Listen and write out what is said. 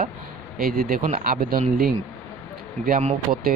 এই যে দেখুন আবেদন লিঙ্ক, গ্রাম্য।